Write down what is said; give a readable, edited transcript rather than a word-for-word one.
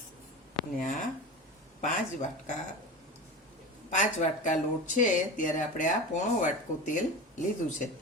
અને આ 5 વાટકા લોટ છે, ત્યારે આપણે આ પોણો વાટકો તેલ લીધું છે.